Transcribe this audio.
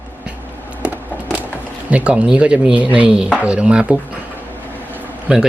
ในกล่องนี้ก็จะมีในเปิดออกมาปุ๊บ มันก็